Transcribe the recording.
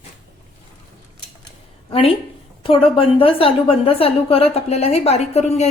आणि थोडं बंद चालू बंद चालू करत आपल्याला हे बारीक करून घ्यायचं.